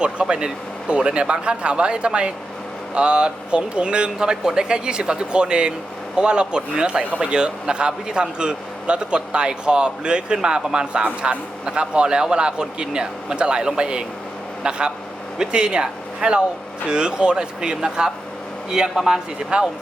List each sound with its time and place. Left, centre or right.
0.0 s speech: centre